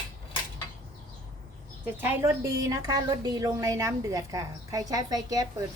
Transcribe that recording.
จะใช้รสดีนะคะรสดีลงในน้ำเดือดค่ะ ใครใช้ไฟแก๊สเปิด